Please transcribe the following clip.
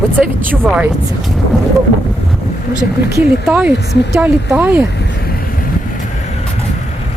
Бо це відчувається. Боже, кульки літають, сміття літає.